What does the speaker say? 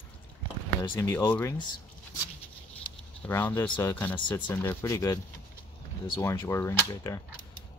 There's gonna be O-rings around this, so it kind of sits in there pretty good. Those orange O-rings right there.